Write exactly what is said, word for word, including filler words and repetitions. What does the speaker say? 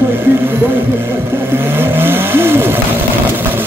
Equipe de dois, dezessete, dezoito.